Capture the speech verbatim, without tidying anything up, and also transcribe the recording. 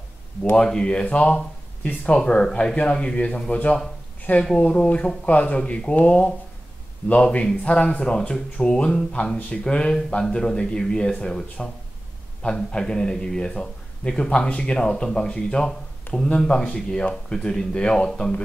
뭐 하기 위해서? discover, 발견하기 위해서인 거죠. 최고로 효과적이고 loving, 사랑스러운, 즉 좋은 방식을 만들어내기 위해서요. 그렇죠? 반- 발견해내기 위해서. 근데 그 방식이란 어떤 방식이죠? 돕는 방식이에요. 그들인데요. 어떤.